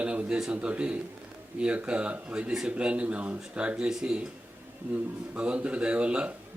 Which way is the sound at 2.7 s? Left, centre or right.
Centre.